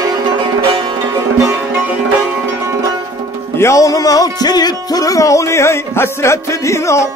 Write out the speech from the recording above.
Yavluma kelib turgan hasrati dino.